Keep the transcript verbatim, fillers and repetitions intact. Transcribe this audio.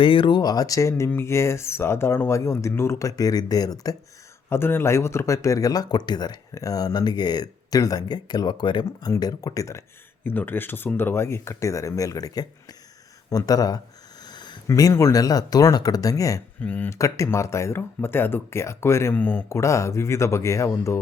ಪೇರು ಆಚೆ ನಿಮಗೆ ಸಾಧಾರಣವಾಗಿ ಒಂದು ಇನ್ನೂರು ರೂಪಾಯಿ ಪೇರ್ ಇದ್ದೇ ಇರುತ್ತೆ. ಅದನ್ನೆಲ್ಲ ಐವತ್ತು ರೂಪಾಯಿ ಪೇರ್ಗೆಲ್ಲ ಕೊಟ್ಟಿದ್ದಾರೆ. ನನಗೆ ತಿಳಿದಂಗೆ ಕೆಲವು ಅಕ್ವೇರಿಯಂ ಅಂಗಡಿಯವರು ಕೊಟ್ಟಿದ್ದಾರೆ. ಇದು ನೋಡಿರಿ, ಎಷ್ಟು ಸುಂದರವಾಗಿ ಕಟ್ಟಿದ್ದಾರೆ ಮೇಲ್ಗಡೆಗೆ. ಒಂಥರ ಮೀನುಗಳ್ನೆಲ್ಲ ತೋರಣ ಕಟ್ಟಿದಂಗೆ ಕಟ್ಟಿ ಮಾರ್ತಾಯಿದ್ರು. ಮತ್ತು ಅದಕ್ಕೆ ಅಕ್ವೇರಿಯಮ್ಮು ಕೂಡ ವಿವಿಧ ಬಗೆಯ ಒಂದು.